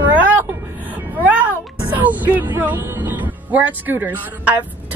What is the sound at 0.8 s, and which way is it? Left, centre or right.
Music, centre.